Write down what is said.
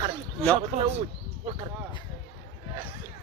لا.